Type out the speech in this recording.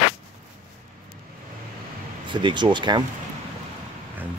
For the exhaust cam. And